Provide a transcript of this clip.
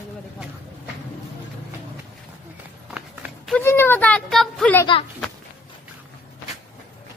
कुछ नहीं पता कब खुलेगा।